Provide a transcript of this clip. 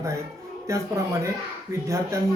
आहेत. त्याचप्रमाणे विद्यार्थ्यांना.